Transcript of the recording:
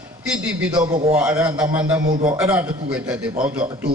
ဣတိပိသောဘဂဝါအရဟံသမ္မာသမ္ဗုဒ္ဓော အဲ့ဒါတခုပဲတတ်တယ်။ ဘာလို့ဆို အတူ